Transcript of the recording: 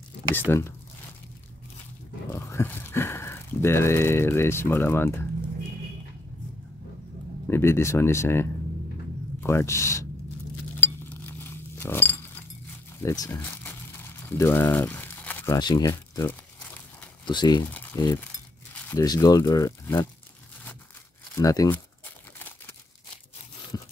This stone. Oh. Very, very small amount. Maybe this one is a quartz. So let's do a crushing here to see if there's gold or not. Nothing.